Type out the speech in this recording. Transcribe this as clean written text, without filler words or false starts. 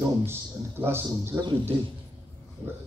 Dorms and classrooms every day.